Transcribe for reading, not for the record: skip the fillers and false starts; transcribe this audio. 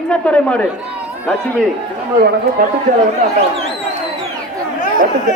சிங்கத்துறை மாடு. லட்சுமி சின்னமனூர் வழங்கும் பட்டுச்சேலை வந்து அந்த பட்டு.